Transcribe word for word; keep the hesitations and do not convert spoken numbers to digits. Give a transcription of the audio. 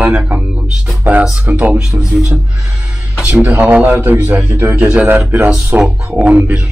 Yakalamıştık. Bayağı sıkıntı olmuştu bizim için. Şimdi havalar da güzel gidiyor. Geceler biraz soğuk. on bir.